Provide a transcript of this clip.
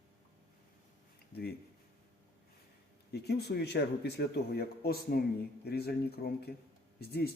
Дві. Які, в свою чергу, після того, як основні різальні кромки здійснюють.